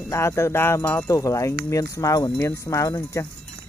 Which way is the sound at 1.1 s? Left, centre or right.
Left.